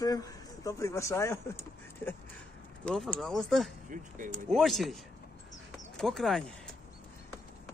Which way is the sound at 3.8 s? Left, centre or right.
Right.